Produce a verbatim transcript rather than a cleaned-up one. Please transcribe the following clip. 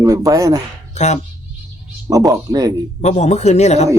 ไปนะ ครับ มาบอกเลขอีก มาบอกเมื่อคืนนี่แหละครับ